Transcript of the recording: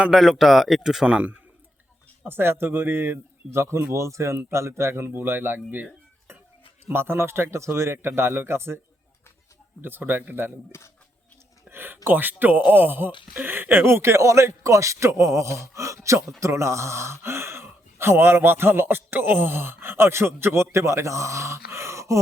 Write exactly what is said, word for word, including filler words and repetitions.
ডায়লগটা একটু শোনান। আচ্ছা, এত করে যখন বলছেন তাহলে তো এখন বলাই লাগবে। মাথা নষ্ট একটা ছবির একটা ডায়লগ আছে, একটা ছোট একটা ডায়লগ দিই। কষ্ট, এ বুকে অনেক কষ্ট, যন্ত্রণা, আমার মাথা নষ্ট, আর সহ্য করতে পারে না।